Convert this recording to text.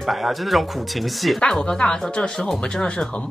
白啊，就那种苦情戏。但我跟大家说，这个时候我们真的是很。